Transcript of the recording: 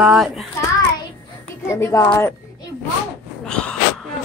Then we got. It won't.